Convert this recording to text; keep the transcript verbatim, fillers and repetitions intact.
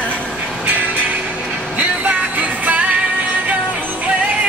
If I could find a way.